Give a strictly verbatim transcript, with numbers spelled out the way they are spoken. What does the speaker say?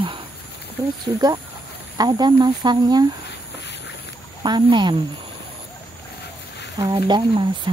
Terus juga ada masanya panen, ada masa.